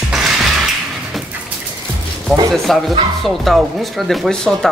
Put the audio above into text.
Como você sabe, eu tenho que soltar alguns pra depois soltar